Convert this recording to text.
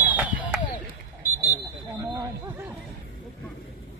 Come on.